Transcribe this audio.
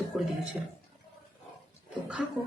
করে দিয়েছে। তো খাকো।